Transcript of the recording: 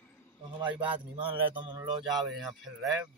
तुम हमारी बात नहीं मान रहे, तुम उन लो जावे यहाँ फिर रहे।